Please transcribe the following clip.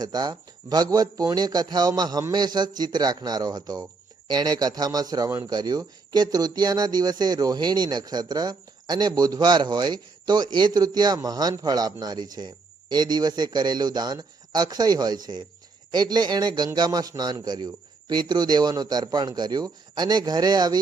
છતાં ભગવત પુણ્ય કથાઓમાં હંમેશા ચિત્ત રાખનારો હતો. એણે કથામાં શ્રવણ કર્યું કે તૃતીયાના દિવસે રોહિણી નક્ષત્ર અને બુધવાર હોય તો એ તૃતીયા મહાન ફળ આપનારી છે. એ દિવસે કરેલું દાન અક્ષય હોય છે. એટલે એણે ગંગામાં સ્નાન કર્યું, પિતૃદેવોનું તર્પણ કર્યું અને ઘરે આવી.